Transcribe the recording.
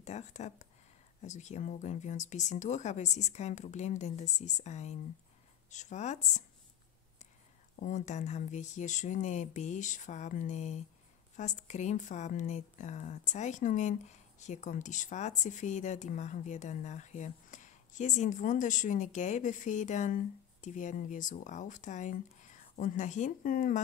Gedacht habe. Also hier mogeln wir uns ein bisschen durch, aber es ist kein Problem, denn das ist ein Schwarz. Und dann haben wir hier schöne beigefarbene, fast cremefarbene Zeichnungen. Hier kommt die schwarze Feder, die machen wir dann nachher. Hier sind wunderschöne gelbe Federn, die werden wir so aufteilen. Und nach hinten